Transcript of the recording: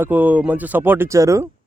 నాకు మంచి సపోర్ట్ ఇచ్చారు.